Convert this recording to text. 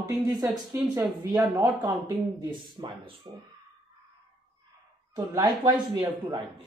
Counting these extremes and we are not counting this minus 4. So likewise we have to write this.